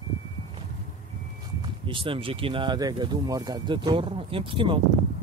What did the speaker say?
E estamos aqui na adega do Morgado da Torre, em Portimão.